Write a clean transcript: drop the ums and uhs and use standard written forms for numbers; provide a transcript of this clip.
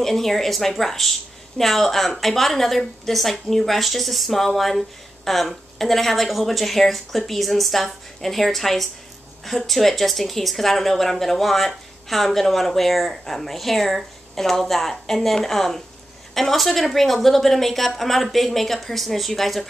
In here is my brush. Now, I bought this like new brush, just a small one, and then I have like a whole bunch of hair clippies and stuff and hair ties hooked to it just in case, because I don't know what I'm going to want, how I'm going to want to wear my hair and all of that. And then I'm also going to bring a little bit of makeup. I'm not a big makeup person, as you guys have